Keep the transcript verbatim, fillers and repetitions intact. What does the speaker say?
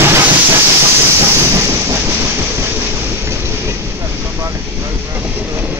You got somebody that knows how to stuff.